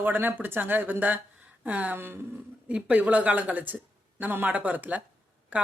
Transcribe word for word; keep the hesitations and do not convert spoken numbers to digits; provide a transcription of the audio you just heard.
உடனே பிடிச்சாங்க. இந்த இப்போ இவ்வளோ காலம் கழிச்சு நம்ம மாடப்புறத்தில்.